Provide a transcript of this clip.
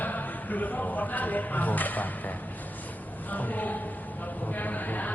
โอ้ โอ้ ปากแตก